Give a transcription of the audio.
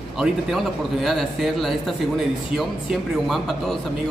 Ahorita tenemos la oportunidad de hacer esta segunda edición, Siempre Umán, para todos los amigos.